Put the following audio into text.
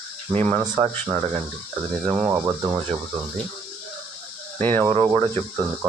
మీ మనసాక్షిని అడగండి, అది నిజమో అబద్ధమో చెబుతుంది. నేను ఎవరో కూడా చెప్తుంది.